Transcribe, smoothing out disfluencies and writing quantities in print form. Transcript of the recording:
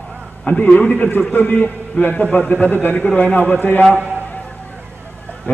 అంటే ఏమిటి ఇక్కడ చెప్తుంది? నువ్వు ఎంత పెద్ద పెద్ద ధనికుడు అయినా అవ్వచ్చయ్యా.